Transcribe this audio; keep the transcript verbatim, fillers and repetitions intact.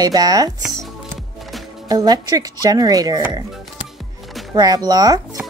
Bat, Electric Generator, Grapploct.